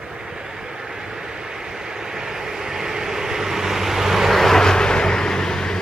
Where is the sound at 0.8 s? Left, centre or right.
Centre.